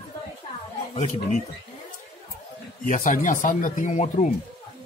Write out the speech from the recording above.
Olha que bonita. E a sardinha assada ainda tem um outro.